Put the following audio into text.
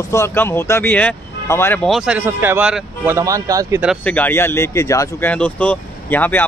दोस्तों, और कम होता भी है। हमारे बहुत सारे सब्सक्राइबर वर्धमान कार्स की तरफ से गाड़ियाँ लेके जा चुके हैं दोस्तों। यहाँ पे।